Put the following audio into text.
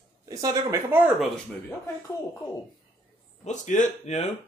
They decided they're going to make a Mario Brothers movie. Okay, cool. Let's get, you know,